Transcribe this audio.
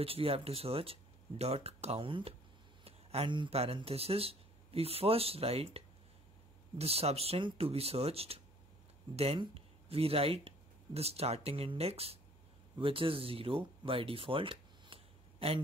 Which we have to search dot count, and in parenthesis we first write the substring to be searched, then we write the starting index, which is 0 by default, and